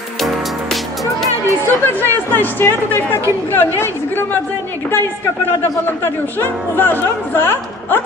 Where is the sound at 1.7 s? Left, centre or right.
Left.